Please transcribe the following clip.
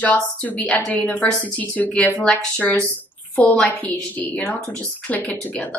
Just to be at the university to give lectures for my PhD, you know, to just click it together.